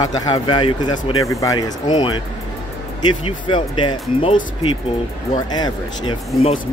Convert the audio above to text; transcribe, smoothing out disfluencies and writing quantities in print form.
The high value, because that's what everybody is on. If you felt that most people were average, if most